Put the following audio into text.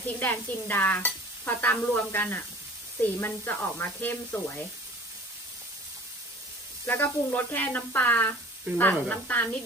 พริกแดงจินดา พอตำรวมกันอะสีมันจะออกมาเข้มสวย แล้วก็ปรุงรสแค่น้ำปลาตัดน้ำตาลนิด